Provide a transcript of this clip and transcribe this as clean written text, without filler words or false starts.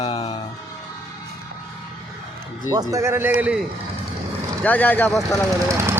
জি। বস্তা করে লেগে গেলি, যা যা যা, বস্তা লাগবে।